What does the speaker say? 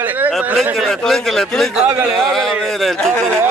Explíquele, explíquele, explíquele. Hágale, hágale. A ver, el.